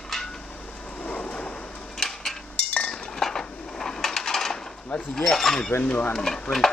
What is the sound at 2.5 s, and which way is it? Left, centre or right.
Clink, left.